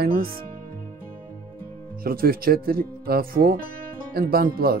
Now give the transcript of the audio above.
Shortwave 4, 4 and band plus.